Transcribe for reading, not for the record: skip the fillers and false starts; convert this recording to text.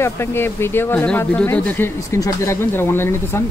আপনাকে ভিডিও কলের মাধ্যমে ভিডিওতে দেখে স্ক্রিনশট দিয়ে রাখবেন যারা অনলাইনে নিতে চান।